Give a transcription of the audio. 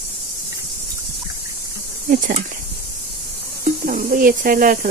Yeterli. Tamam, bu yeterli arkadaşlar.